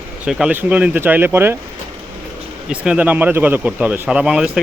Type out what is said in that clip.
সেই কালেকশনগুলো নিতে চাইলে পরে স্ক্রিনে দেওয়া নাম্বারে যোগাযোগ করতে হবে। সারা বাংলাদেশ থেকে।